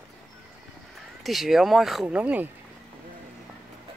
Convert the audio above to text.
Het is wel mooi groen, of niet?